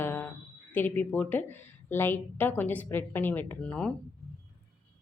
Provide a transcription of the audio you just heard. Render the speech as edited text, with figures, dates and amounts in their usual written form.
திருப்பி போட்டு லைட்டாக கொஞ்சம் ஸ்ப்ரெட் பண்ணி விட்டுறணும்.